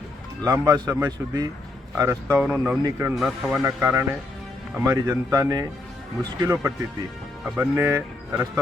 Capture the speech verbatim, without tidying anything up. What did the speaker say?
લાંબા સમય સુધી આ રસ્તાઓનું નવીનીકરણ ન થવાના કારણે અમારી જનતાને મુશ્કેલીઓ પડતી હતી. આ બંને રસ્તા.